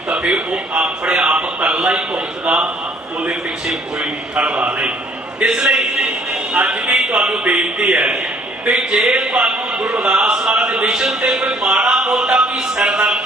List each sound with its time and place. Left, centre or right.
0.1 s a man's voice: centre
4.0 s a man's voice: centre
5.4 s a man's voice: centre
6.1 s a man's voice: right
10.0 s speech: centre